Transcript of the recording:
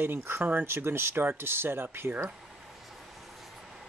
Currents are going to start to set up here.